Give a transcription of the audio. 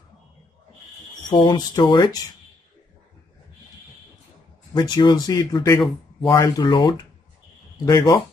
Phone storage, which you will see it will take a while to load. There you go.